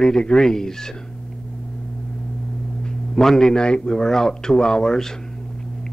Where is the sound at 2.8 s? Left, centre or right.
Centre.